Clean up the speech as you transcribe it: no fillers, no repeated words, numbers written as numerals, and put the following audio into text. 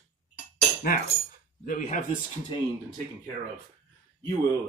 Now that we have this contained and taken care of, you will